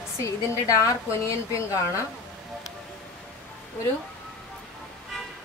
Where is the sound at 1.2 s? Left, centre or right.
Left.